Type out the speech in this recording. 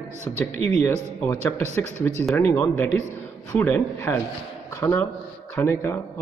Subject EVS, our chapter 6 which is running on, that is food and health. खाना, खाने का।